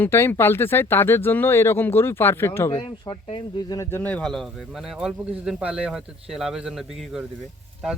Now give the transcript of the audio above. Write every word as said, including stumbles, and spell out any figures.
Time পালতে চাই তাদের জন্য এরকম গরুই পারফেক্ট হবে। Long time short time দুইজনের জন্যই ভালো হবে। মানে অল্প কিছুদিন পালে হয়তো সে লাভের জন্য বিক্রি করে দিবে, তার।